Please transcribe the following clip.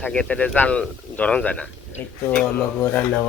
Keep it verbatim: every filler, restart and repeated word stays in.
থাকে তাহলে জাল ধরন যায় না। এই তো আমাকে রান্না।